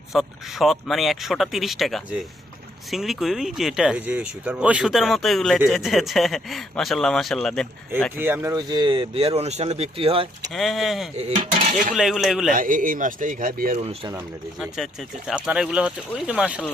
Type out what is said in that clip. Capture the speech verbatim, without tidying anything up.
শত শত মানে একশোটা তিরিশ টাকা। জি। চিংড়ি কই? ওই যে এটা, এই যে সুতার ওই সুতার মতো এগুলো। আচ্ছা আচ্ছা আচ্ছা, মাশাল্লাহ মাশাল্লাহ, দেন। এটি আপনার ওই যে বিয়ার অনুষ্ঠানে বিক্রি হয়। হ্যাঁ হ্যাঁ হ্যাঁ, এ- এই- এগুলা এগুলা এগুলা হ্যাঁ, এই- এই মাছটাই খায় বিয়ার অনুষ্ঠান আপনার এই যে। আচ্ছা আচ্ছা আচ্ছা আচ্ছা, আপনারা এগুলো হচ্ছে ওই যে মাশাল্লাহ।